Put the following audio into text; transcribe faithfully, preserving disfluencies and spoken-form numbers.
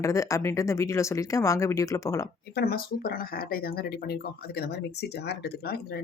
அப்படின்ட்டு இந்த வீடியோவில் சொல்லியிருக்கேன். வாங்க வீடியோக்குள்ளே போகலாம். இப்போ நம்ம சூப்பரான ஹேர் டை தாங்க ரெடி பண்ணியிருக்கோம். அதுக்கு இந்த மாதிரி மிக்ஸி ஜார் எடுத்துக்கலாம். இதில்.